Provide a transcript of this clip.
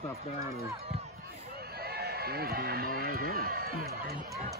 Stuff down and there's a handball right there.